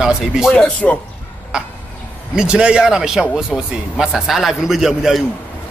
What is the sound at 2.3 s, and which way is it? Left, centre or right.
Speech, centre.